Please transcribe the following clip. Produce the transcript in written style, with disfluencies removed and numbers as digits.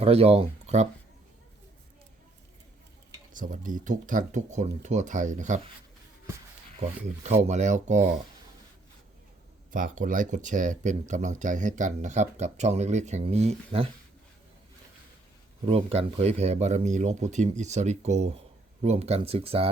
ระยองครับ สวัสดีทุกท่านทุกคนทั่วไทยนะครับ ก่อนอื่นเข้ามาแล้วก็ ฝากกดไลค์กดแชร์เป็นกำลังใจให้กันนะครับ กับช่องเล็กๆแห่งนี้นะ ร่วมกันเผยแผ่บารมีหลวงปู่ทิมอิสริโก ร่วมกันศึกษา